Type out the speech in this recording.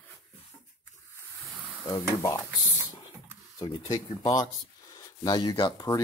of your box. So when you take your box, now you got pretty